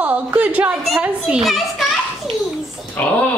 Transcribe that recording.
Good job, Tessie. You guys got these. Oh.